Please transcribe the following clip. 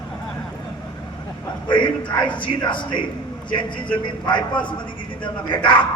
बहीण काय चीज असते, ज्यांची जमीन बायपास मध्ये गेली त्यांना भेटा.